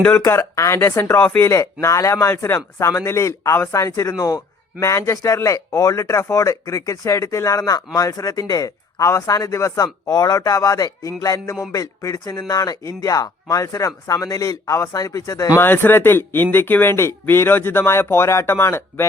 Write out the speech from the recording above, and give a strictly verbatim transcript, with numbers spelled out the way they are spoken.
Tendulkar Anderson ട്രോഫിയിലെ നാലാം മത്സരം സമനിലയിൽ അവസാനിച്ചിരുന്നു. മാഞ്ചസ്റ്ററിലെ old Trafford cricket സ്റ്റേഡിയത്തിൽ നടന്ന മത്സരത്തിന്റെ അവസാന ദിവസം ഓൾ ഔട്ട് ആവാതെ ഇംഗ്ലണ്ടിന് മുമ്പിൽ പിടിച്ചു നിന്നാണ് ഇന്ത്യ മത്സരം സമനിലയിൽ അവസാനിപ്പിച്ചത്. മത്സരത്തിൽ ഇന്ത്യക്ക് വേണ്ടി വീരോചിതമായ പോരാട്ടമാണ്.